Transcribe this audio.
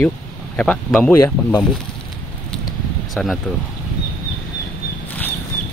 Yuk, ya Pak, bambu ya, pohon bambu. Sana tuh.